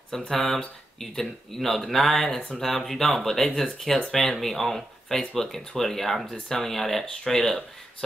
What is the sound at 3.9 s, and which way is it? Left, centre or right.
Speech, left.